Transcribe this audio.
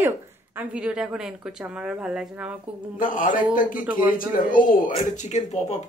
আমি ভিডিওটা এখন এন্ড করছি, আমার আর ভালো লাগছে না, আমার খুব ঘুম। না, আর একটা কি খেয়েছিলাম, ও একটা chicken pop up.